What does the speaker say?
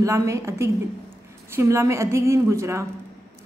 शिमला में अधिक दिन गुजरा।